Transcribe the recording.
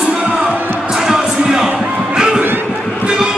찾아왔습니다. 여러분, 뜨거운